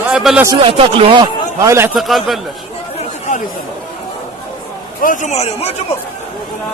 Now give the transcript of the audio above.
هاي بلشوا يعتقلوا، ها هاي الاعتقال بلش. هجموا عليهم، هجموا.